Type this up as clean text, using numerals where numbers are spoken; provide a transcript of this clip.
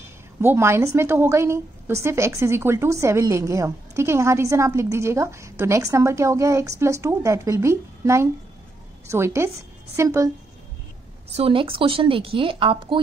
वो माइनस में तो होगा ही नहीं, तो सिर्फ x is equal to 7 लेंगे हम, ठीक है। यहाँ रीजन आप लिख दीजिएगा। तो नेक्स्ट नंबर क्या हो गया, x plus 2, that will be 9। So it is simple. So next question देखिए, आपको।